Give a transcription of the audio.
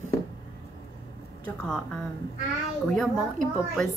Cho họ cũng do mong ít bộ.